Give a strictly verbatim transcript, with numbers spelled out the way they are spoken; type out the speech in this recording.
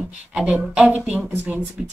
and then everything is going to be